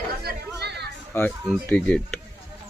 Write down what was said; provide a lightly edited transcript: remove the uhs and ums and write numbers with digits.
हा entry gate.